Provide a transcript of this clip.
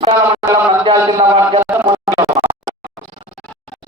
మండలం, నంద్యాల జిల్లా వారి జత పోటీలో.